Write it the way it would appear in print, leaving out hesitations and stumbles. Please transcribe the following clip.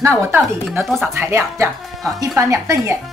那我到底领了多少材料？这样好，一翻两瞪眼。